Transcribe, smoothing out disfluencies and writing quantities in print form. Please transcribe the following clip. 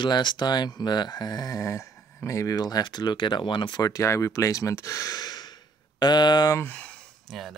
Last time, but maybe we'll have to look at that 140i replacement. Yeah,